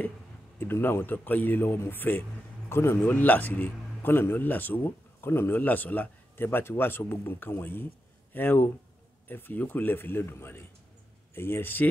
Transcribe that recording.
Ìdùnnú àwọn tó kọ́ yílé lọ́wọ́ mo fẹ́. Kọ́nà mi ó là síre, kọ́nà mi ó là sówó, kọ́nà mi ó là sọ́lá. Tẹ́ bá ti wá sọ gbogbo nǹkan wọ̀nyí, ẹ o, ẹ fi yòókù lẹ̀ fún Elédùmarè. Ẹ̀yin ẹ ṣé.